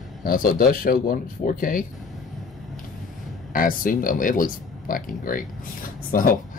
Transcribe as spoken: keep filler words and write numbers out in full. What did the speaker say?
Uh, so it does show going to four K. I assume, I mean, it looks fucking great. So.